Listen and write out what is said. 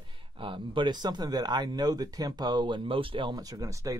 But it's something that I know the tempo and most elements are going to stay.